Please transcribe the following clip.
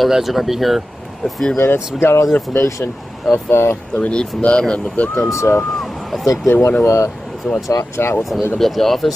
Guys are going to be here in a few minutes. We got all the information of that we need from them and the victims. So I think they want to, if they want to chat with them, they're going to be at the office.